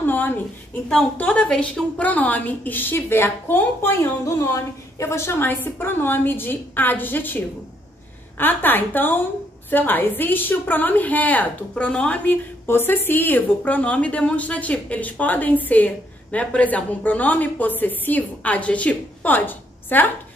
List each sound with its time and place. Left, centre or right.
0.0 s a sound: left
1.1 s a woman's voice: centre
4.3 s a woman's voice: left; by 12.4 s centre
12.6 s a woman's voice: left